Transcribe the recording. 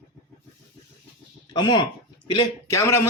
ಅಮ್ಮು, ಇಲ್ಲಿ ಕ್ಯಾಮ್ರಾ.